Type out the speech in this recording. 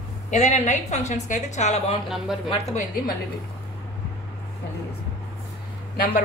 ఏదైనా నైట్ ఫంక్షన్స్కి అయితే చాలా బాగుంటుంది. నంబర్ మర్తపోయింది, మళ్ళీ పెట్టుకో, మళ్ళీ నంబర్.